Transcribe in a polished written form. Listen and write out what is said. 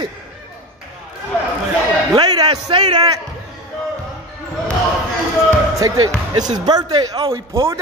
Lay that, say that. Take the, it's his birthday. Oh, he pulled.